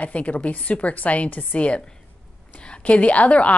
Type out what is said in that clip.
I think it'll be super exciting to see it. Okay, the other